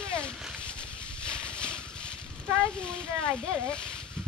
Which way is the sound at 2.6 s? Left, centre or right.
Left.